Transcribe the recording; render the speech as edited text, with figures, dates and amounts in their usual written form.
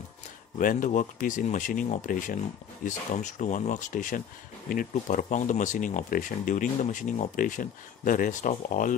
When the workpiece in machining operation is comes to one workstation, we need to perform the machining operation. During the machining operation, the rest of all